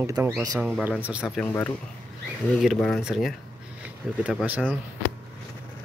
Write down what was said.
Kita mau pasang balancer shaft yang baru. Ini gear balancernya. Yuk kita pasang.